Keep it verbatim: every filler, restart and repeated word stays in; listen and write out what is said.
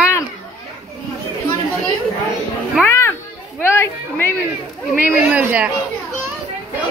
Mom! Mom! Really? You made me, you made me move that.